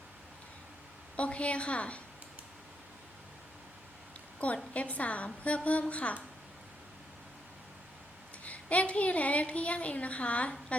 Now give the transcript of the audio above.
โอเคค่ะ กด F3 เพื่อเพิ่มค่ะ เลขที่และเลขที่อ้างอิงนะคะเรา